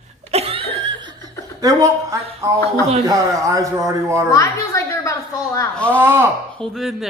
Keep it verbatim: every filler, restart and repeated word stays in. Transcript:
It won't. I, oh my God, my eyes are already watering. Mine feels like they're about to fall out. Oh! Hold it in there.